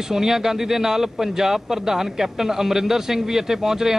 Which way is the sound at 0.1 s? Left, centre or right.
Centre.